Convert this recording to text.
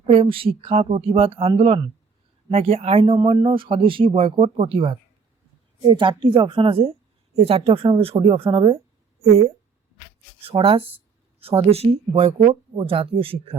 প্রেম শিক্ষা প্রতিবাদ আন্দোলন, নাকি আইন অমান্য স্বদেশী বয়কট প্রতিবাদ? এই চারটি যে অপশান আছে, এই চারটি অপশানের মধ্যে সঠিক অপশান হবে এ, স্বরাজ, স্বদেশী বয়কট ও জাতীয় শিক্ষা।